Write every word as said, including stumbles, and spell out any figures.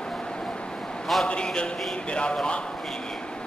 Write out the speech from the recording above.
कादरी रज़वी बिरादरान के लिए।